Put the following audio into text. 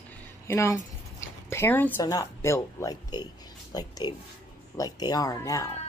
You know, parents are not built like they are now.